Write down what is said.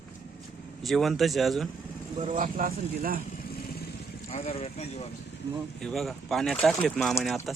जिवंतच आहे अजून. बरं वाटलं असेल तिला. आधार भेटला ना जीवाला. मग. हे बघा, पाण्यात टाकलेत मामाने आता.